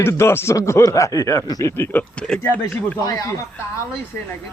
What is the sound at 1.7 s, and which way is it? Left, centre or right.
Speech, left.